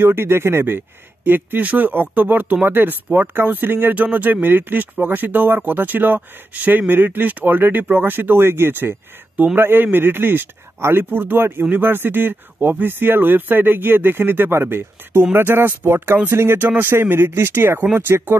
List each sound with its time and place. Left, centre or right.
0.0 s speech: right